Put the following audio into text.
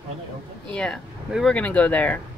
Are they open? Yeah, we were going to go there.